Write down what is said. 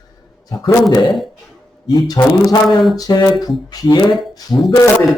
자, 그런데 이 정사면체 부피의 2배가 될